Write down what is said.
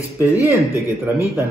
Expediente que tramitan.